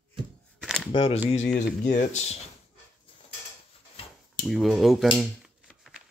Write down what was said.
About as easy as it gets. We will open.